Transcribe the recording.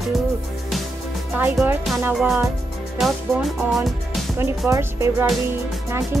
2. Tiger Thanawat was born on 21st February 19.